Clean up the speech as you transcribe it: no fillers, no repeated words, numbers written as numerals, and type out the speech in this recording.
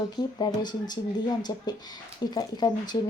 ప్రవేశించింది అని చెప్పి. ఇక నుంచి.